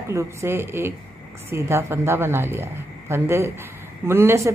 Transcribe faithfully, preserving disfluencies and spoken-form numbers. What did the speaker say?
Loop से एक सीधा फंदा बना लिया। फंदे बुनने से।